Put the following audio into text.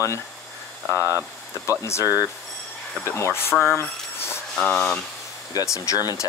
The buttons are a bit more firm. We've got some German